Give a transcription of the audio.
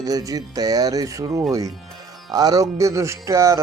तयारी सुरू होईल. आरोग्यदृष्ट्या.